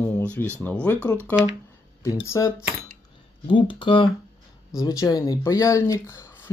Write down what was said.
Звісно, викрутка, пінцет, губка, звичайний паяльник.